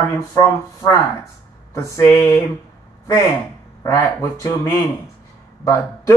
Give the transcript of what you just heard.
Coming from France, the same thing, right, with two meanings. But.